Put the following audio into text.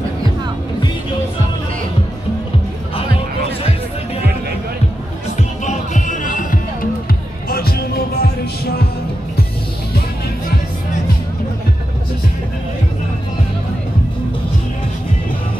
Oggi mi pare.